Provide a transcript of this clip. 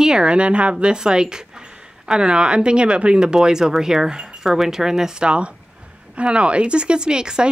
Here and then have this, like, I don't know. I'm thinking about putting the boys over here for winter in this stall. I don't know. It just gets me excited.